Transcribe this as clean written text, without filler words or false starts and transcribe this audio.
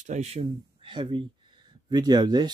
Station heavy video this.